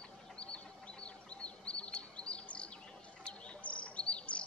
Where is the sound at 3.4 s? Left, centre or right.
Left.